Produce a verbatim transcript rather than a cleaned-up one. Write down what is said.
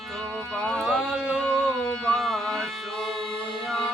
ভালোবাসো।